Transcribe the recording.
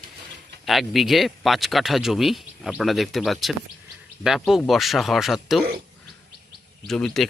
1 বিঘে 5 কাঠা জমি আপনারা দেখতে পাচ্ছেন। ব্যাপক বর্ষা হওয়া সত্ত্বেও জমিতে।